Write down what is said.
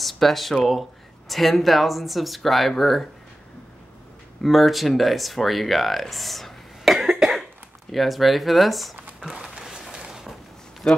Special 10,000 subscriber merchandise for you guys. You guys ready for this? The